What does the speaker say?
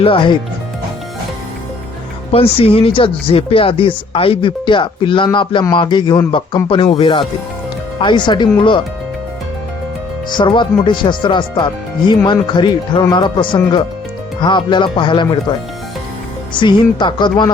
आहेत. पण सिंहिणीच्या झेपेआधीच आई बिबट्या पिल्लांना आपल्या मागे घेऊन भक्कमपणे उभे राहते. आईसाठी मुलं सर्वात मोठे शस्त्र असतात. ही मन खरी ठरवणारा प्रसंग हा आपल्याला पाहायला मिळतोय. सिंहीण ताकदवान.